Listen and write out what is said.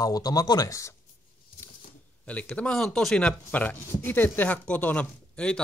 Hautomakoneessa. Eli tämä on tosi näppärä itse tehdä kotona, ei.